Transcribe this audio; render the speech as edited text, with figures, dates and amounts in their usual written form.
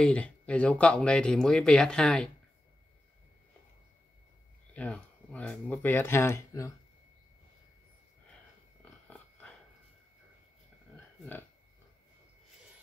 Này, cái dấu cộng đây thì mỗi pH2, mỗi pH2 đó.